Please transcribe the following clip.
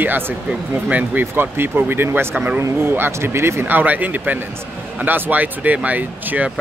As a movement, we've got people within West Cameroon who actually believe in outright independence. And that's why today my chair.